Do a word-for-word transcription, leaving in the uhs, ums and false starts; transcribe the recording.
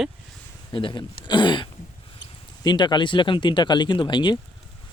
এই দেখেন, তিনটা কালি ছিল এখানে, তিনটা কালি কিন্তু ভেঙে।